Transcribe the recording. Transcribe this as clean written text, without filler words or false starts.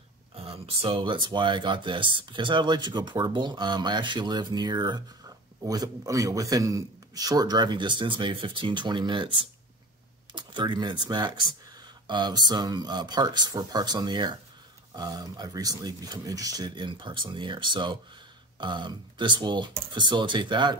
So that's why I got this, because I would like to go portable. I actually live near, within short driving distance, maybe 15, 20 minutes, 30 minutes max, of some parks for Parks on the Air. I've recently become interested in Parks on the Air. So this will facilitate that.